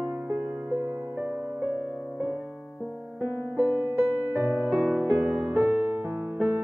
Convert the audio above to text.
(no speech)